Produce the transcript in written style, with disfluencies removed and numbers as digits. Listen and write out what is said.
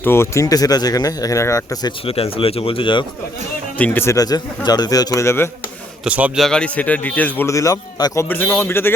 তো তিনটে সেট আছে এখানে। এখানে একটা সেট ছিল, ক্যান্সেল হয়েছে বলছে। যাই হোক, তিনটে সেট আছে, যারা যেতে চলে যাবে। তো সব জায়গারই সেটের ডিটেলস বলে দিলাম। আর কম্পিটিশন কখন ভিডিও থেকে।